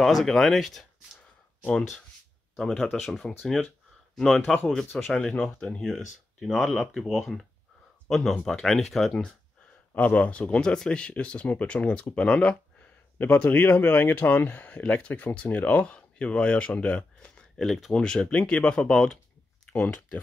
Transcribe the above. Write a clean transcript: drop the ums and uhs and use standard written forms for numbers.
Nase gereinigt und damit hat das schon funktioniert. Einen neuen Tacho gibt es wahrscheinlich noch, denn hier ist die Nadel abgebrochen und noch ein paar Kleinigkeiten. Aber so grundsätzlich ist das Moped schon ganz gut beieinander. Eine Batterie haben wir reingetan, Elektrik funktioniert auch. Hier war ja schon der elektronische Blinkgeber verbaut und der